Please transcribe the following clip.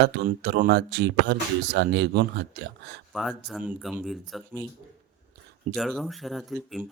तरुणाची भर दिवसा निर्घृण हत्या, 5 जण गंभीर जखमी. जळगाव शहरातील.